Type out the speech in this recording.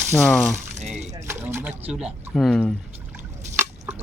ആ. ഏയ്, അതുകൊണ്ട് മെച്ചൂല. ഉം.